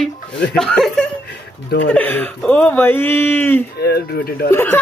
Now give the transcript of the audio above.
ओ भाइ। रोटी।